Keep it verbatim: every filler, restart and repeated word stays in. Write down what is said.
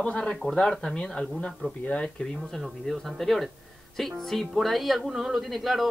Vamos a recordar también algunas propiedades que vimos en los videos anteriores. Sí, si por ahí alguno no lo tiene claro,